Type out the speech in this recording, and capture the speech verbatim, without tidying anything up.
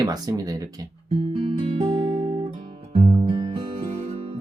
맞습니다. 이렇게.